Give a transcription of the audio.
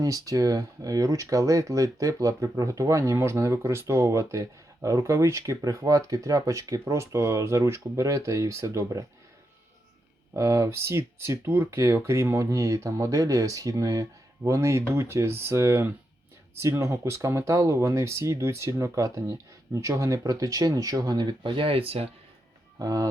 Ручка ледь-ледь тепла, при приготуванні можна не використовувати рукавички, прихватки, тряпочки, просто за ручку берете і все добре. Всі ці турки, окрім однієї там моделі східної, вони йдуть з цільного куска металу, вони всі йдуть цільно катані. Нічого не протече, нічого не відпаяється.